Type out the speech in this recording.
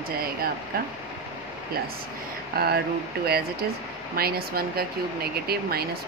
जाएगा आपका plus root 2 as it is, -1 का cube negative, minus.